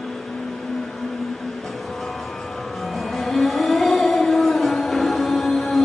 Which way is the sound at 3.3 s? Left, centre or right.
Centre.